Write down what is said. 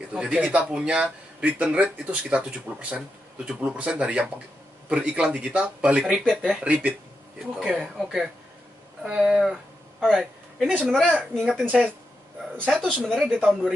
Gitu. Jadi kita punya return rate itu sekitar 70%. 70% dari yang beriklan di kita balik. Repeat ya? Repeat. Gitu. Oke. Alright. Ini sebenarnya ngingetin saya tuh sebenarnya di tahun